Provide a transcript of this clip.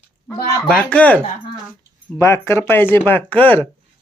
भाकर? हा. भाकर पाहिजे, भाकर.